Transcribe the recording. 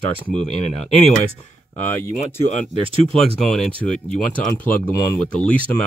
Starts to move in and out. Anyways, you want to, there's two plugs going into it. You want to unplug the one with the least amount.